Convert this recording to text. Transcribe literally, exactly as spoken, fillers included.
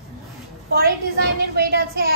পরের ডিজাইনের ওয়েট আছে।